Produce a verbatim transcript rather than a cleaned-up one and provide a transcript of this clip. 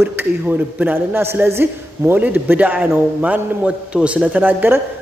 ውድቅ ይሆንብናል። እና ስለዚህ ሞሊድ ብድዓ ነው፣ ማንም ወጥቶ ስለተናገረ።